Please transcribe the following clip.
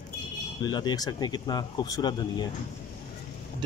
देख सकते हैं कितना खूबसूरत धनिया है।